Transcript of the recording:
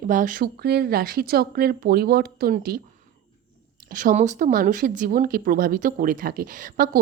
বা শুক্রের রাশিচক্রের পরিবর্তনটি সমস্ত মানুষের জীবনকে প্রভাবিত করে থাকে বা।